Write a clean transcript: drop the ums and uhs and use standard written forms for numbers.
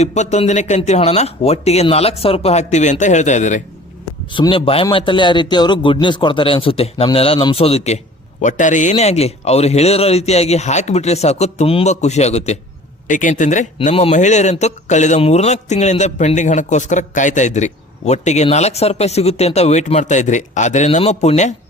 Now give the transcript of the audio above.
21ನೇ ಕಂತಿನ ಹಣನ ಒಟ್ಟಿಗೆ 4,000 ರೂಪಾಯಿ ಹಾಕ್ತೀವಿ ಅಂತ ಹೇಳ್ತಾ ಇದ್ದಾರೆ. ಸುಮ್ಮನೆ ಬಾಯಿ ಮಾತಲ್ಲಿ ಆ ರೀತಿ ಅವರು ಗುಡ್ ನ್ಯೂಸ್ ಕೊಡ್ತಾರೆ ಅನ್ಸುತ್ತೆ ನಮ್ಮನ್ನೆಲ್ಲ ನಂಬಿಸೋದಕ್ಕೆ. ಒಟ್ಟಾರೆ ಏನೇ ಆಗಲಿ, ಅವರು ಹೇಳಿರೋ ರೀತಿಯಾಗಿ ಹಾಕಿಬಿಟ್ರೆ ಸಾಕು, ತುಂಬ ಖುಷಿ ಆಗುತ್ತೆ. ಏಕೆಂತಂದ್ರೆ ನಮ್ಮ ಮಹಿಳೆಯರಂತೂ ಕಳೆದ 3-4 ತಿಂಗಳಿಂದ ಪೆಂಡಿಂಗ್ ಹಣಕ್ಕೋಸ್ಕರ ಕಾಯ್ತಾ ಇದ್ರಿ. ಒಟ್ಟಿಗೆ 4,000 ರೂಪಾಯಿ ಸಿಗುತ್ತೆ ಅಂತ ವೇಟ್ ಮಾಡ್ತಾ ಇದ್ರಿ. ಆದರೆ ನಮ್ಮ ಪುಣ್ಯ.